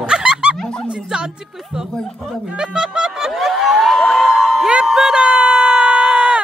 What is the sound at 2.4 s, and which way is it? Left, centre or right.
Music, centre.